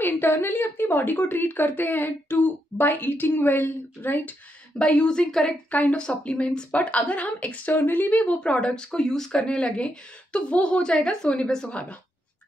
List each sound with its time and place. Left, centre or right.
0.0 s a woman's voice: left; by 5.5 s centre
5.7 s a woman's voice: left